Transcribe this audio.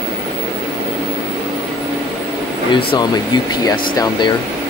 There's a UPS down there.